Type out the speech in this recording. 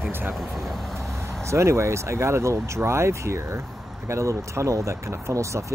Things happen for you. So anyways, I got a little drive here. I got a little tunnel that kind of funnels stuff.